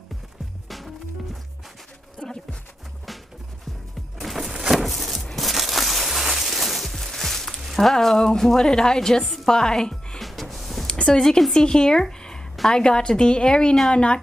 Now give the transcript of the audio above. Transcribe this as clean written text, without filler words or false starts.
Uh-oh, what did I just buy? So as you can see here, I got the Erina